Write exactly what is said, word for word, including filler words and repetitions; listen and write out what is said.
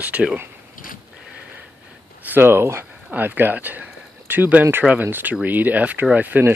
Too. So I've got two Ben Trevens to read after I finish.